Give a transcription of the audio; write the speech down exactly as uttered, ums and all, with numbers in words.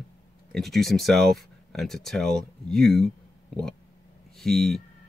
introduce himself and to tell you what he